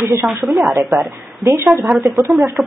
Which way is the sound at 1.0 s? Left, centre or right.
Right.